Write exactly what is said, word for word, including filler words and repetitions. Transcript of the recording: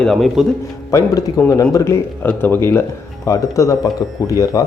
இது அமைப்பது. பயன்படுத்திக்கோங்க நண்பர்களே. அடுத்த வகையில் அடுத்ததாக பார்க்கக்கூடிய ராசி.